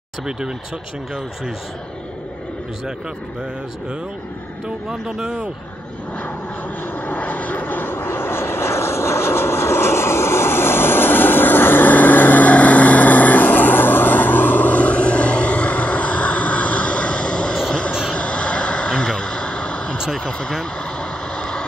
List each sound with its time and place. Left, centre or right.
4.6 s speech: centre
7.1 s vehicle: left
18.1 s a sound: left
19.0 s vehicle: centre
20.2 s speech: centre
21.4 s vehicle: centre